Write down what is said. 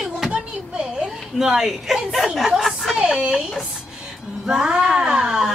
Segundo nivel. No hay. En 5, 6. Va.